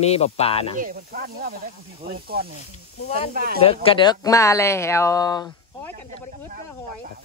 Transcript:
มีบ่ปลาน่ะ เพิ่นคาดเนื้อไปได้กูสิเปิดก่อนนี่ เมื่อวาน เดิกกะเดิกมาแล้ว หอยกันก็บ่ได้อึดเด้อหอย